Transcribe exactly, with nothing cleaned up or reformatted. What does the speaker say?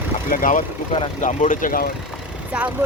आपल्या गावात दुकान आहे, जांभोड्याच्या गावात. जांभूळ.